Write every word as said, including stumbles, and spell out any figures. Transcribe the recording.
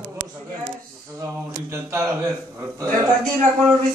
Non sabemos, nosotros vamos a intentar a ver. Repartirla con los.